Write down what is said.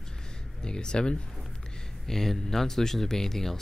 Negative 7. And non-solutions would be anything else.